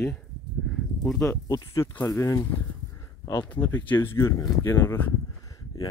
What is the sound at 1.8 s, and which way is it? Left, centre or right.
Speech, left.